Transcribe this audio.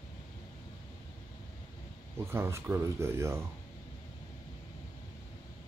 What kind of skirt is that, y'all?